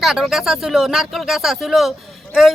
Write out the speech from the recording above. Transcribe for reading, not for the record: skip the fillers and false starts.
কাঁঠাল গাছ আছিল, নারকেল গাছ আছিল, এই।